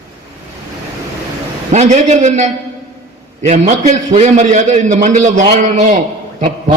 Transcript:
நான் கேட்கறது என்ன? என் மக்கள் சுயமரியாதை இந்த மண்ணில் வாழணும். தப்பா?